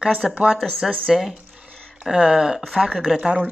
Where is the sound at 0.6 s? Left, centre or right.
Centre.